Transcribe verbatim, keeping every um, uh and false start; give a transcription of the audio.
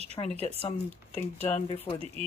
Just trying to get something done before the